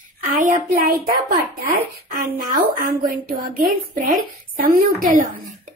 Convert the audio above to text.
I applied the butter and now I'm going to again spread some Nutella on it.